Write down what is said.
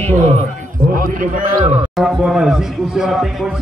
Rodrigo Melo, um bonezinho que o senhor tem condições.